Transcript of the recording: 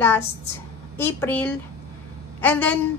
Last April. And then,